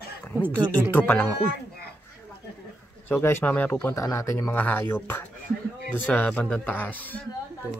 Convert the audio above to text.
Intro pa lang ako eh. So guys, mamaya pupuntaan natin yung mga hayop doon sa bandang taas.